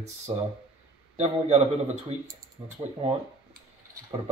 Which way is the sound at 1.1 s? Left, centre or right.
Centre.